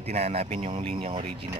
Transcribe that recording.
Hanapin yung linyang original.